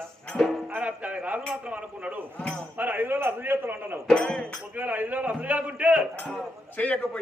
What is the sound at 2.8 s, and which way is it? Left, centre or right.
A man's voice, right.